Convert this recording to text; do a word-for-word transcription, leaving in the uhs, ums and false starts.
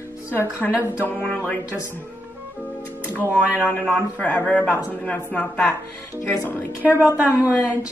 So I kind of don't want to like just go on and on and on forever about something that's not that you guys don't really care about that much.